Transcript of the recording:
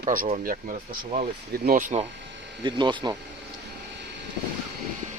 Покажу вам, як ми розташувались відносно.